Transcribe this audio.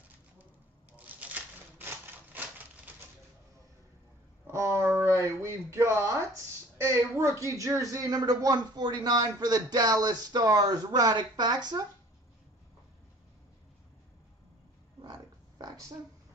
All right, we've got a rookie jersey number to 149 for the Dallas Stars, Radek Faksa. Radek Faksa.